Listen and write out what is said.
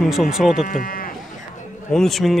000 сом сурап атат экен. 13 000.